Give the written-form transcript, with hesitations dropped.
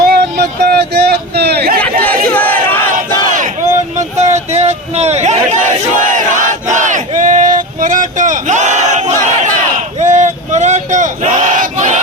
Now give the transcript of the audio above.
कोण म्हणताय देत नाही? कोण म्हणताय देत नाही? एक मराठा, एक मराठा.